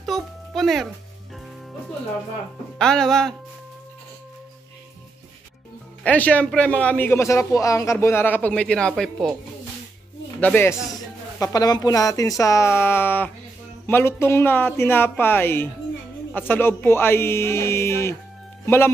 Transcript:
To poner. Ito lava. Ah, ba? And syempre mga amigo, masarap po ang carbonara kapag may tinapay po. The best. Papalaman po natin sa malutong na tinapay. At sa loob po ay malamang.